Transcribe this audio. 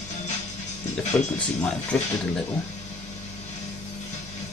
I think the frequency might have drifted a little.